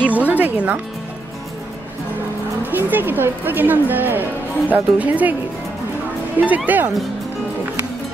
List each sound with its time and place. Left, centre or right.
0.1 s music: centre
2.7 s speech: right
6.4 s speech: centre